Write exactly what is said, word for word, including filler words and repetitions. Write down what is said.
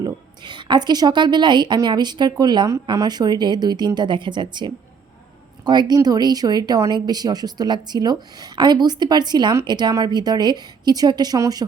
আজকে সকালবেলায় আমি আবিষ্কার করলাম আমার শরীরে দুই তিনটা দেখা যাচ্ছে। কয়েকদিন ধরেই শরীরটা অনেক বেশি অসুস্থ লাগছিল। আমি বুঝতে পারছিলাম এটা আমার ভিতরে কিছু একটা সমস্যা।